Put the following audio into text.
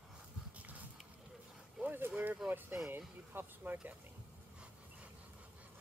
Why is it wherever I stand, you puff smoke at me?